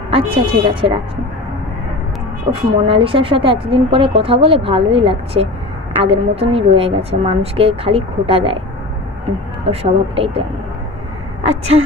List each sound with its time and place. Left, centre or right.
0.1 s speech: right
2.5 s speech: right
9.7 s speech: right